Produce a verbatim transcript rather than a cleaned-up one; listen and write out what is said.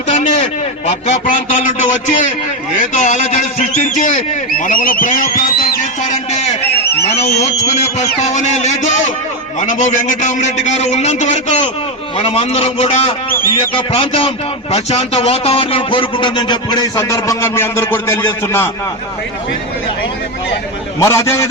ప్రాంతాన్ని పక్క ప్రాంతాల నుండి వచ్చి ఏదో అలజడి సృష్టించి మనమును ప్రయోగ ప్రాంతం చేస్తారంటే మనం ఓర్చుకునే ప్రస్తావనే లేదు. మనము వెంకటరామరెడ్డి గారు ఉన్నంత వరకు మనమందరం కూడా ఈ యొక్క ప్రాంతం ప్రశాంత వాతావరణం కోరుకుంటుందని చెప్పి కూడా ఈ సందర్భంగా మీ అందరూ కూడా తెలియజేస్తున్నా. మరి అదే.